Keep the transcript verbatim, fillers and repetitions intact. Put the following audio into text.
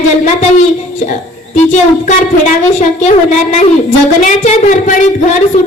जन्मातही श- तिचे उपकार फेडावे शक्य होणार नाही. जगण्याच्या धडपडीत घर.